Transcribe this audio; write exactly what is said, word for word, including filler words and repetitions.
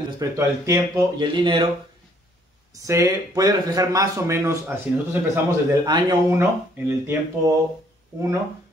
Respecto al tiempo y el dinero, se puede reflejar más o menos así. Nosotros empezamos desde el año uno, en el tiempo uno.